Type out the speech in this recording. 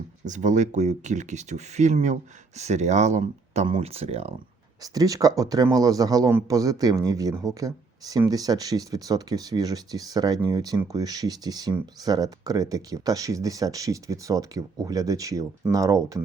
з великою кількістю фільмів, серіалом та мультсеріалом. Стрічка отримала загалом позитивні відгуки: 76% свіжості з середньою оцінкою 6,7 серед критиків та 66% у глядачів на Rotten.